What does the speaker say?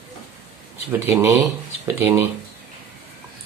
Seperti ini, seperti ini.